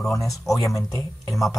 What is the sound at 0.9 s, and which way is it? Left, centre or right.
Speech, left.